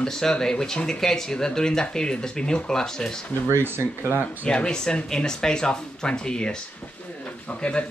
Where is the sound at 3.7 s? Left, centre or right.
Right.